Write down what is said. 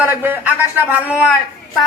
লাগবে, আকাশটা ভালো নয়।